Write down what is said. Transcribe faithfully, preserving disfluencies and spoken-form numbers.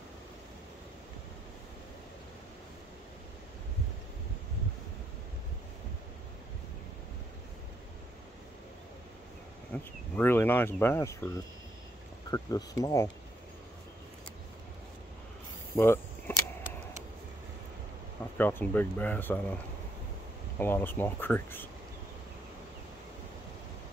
That's really nice bass for a creek this small. But I've caught some big bass out of a lot of small creeks.